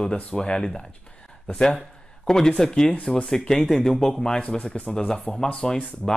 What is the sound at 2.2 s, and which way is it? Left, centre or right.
Speech, centre.